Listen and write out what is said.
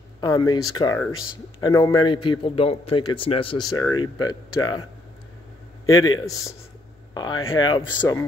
on these cars. I know many people don't think it's necessary, but it is. I have some